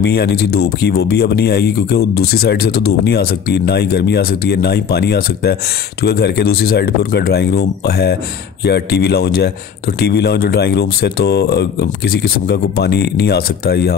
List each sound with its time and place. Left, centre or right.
0.0 s speech: left